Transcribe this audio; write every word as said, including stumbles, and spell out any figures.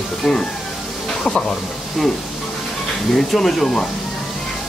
うん。深さがあるもん。うん。めちゃめちゃうまい。